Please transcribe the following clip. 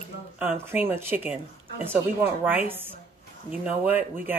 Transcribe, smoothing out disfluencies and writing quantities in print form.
Cream of chicken. And so if we want rice, you know what? We got.